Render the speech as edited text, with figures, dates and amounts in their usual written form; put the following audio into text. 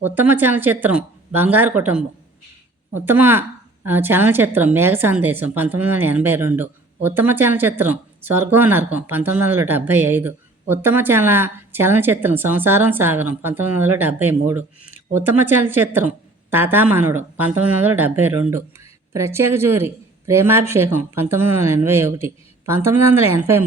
ఉత్తమ చలనచిత్రం బంగారు కుటుంబం. ఉత్తమ చలనచిత్రం మేఘ సందేశం 1982. ఉత్తమ చలనచిత్రం స్వర్గం నరకం 1975. ఉత్తమ చలనచిత్రం సంసారం సాగరం 1973. ఉత్తమ చలనచిత్రం తాతామనుడు 1972. ప్రత్యేక జ్యూరీ ప్రేమాభిషేకం 1981. 1983.